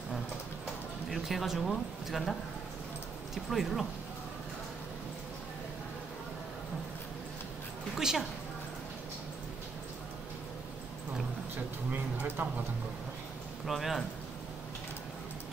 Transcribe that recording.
이렇게 해가지고 어떻게 한다? Deploy 눌러. 그 끝이야. 제 도메인 할당 받은 거예요? 그러면.